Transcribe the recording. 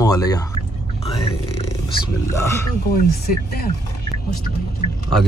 माहौल है यहाँ। बिस्मिल्लाह। People go and sit there. Watch the way. आगे।